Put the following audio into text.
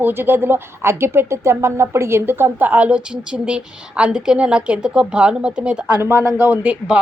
పూజ గదిలో అగ్గిపెట్టి తెమ్మన్నప్పుడు ఎందుకంత ఆలోచించింది? అందుకనే నాకు ఎందుకో భానుమతి మీద అనుమానంగా ఉంది.